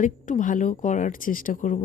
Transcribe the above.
একটু ভালো করার চেষ্টা করব।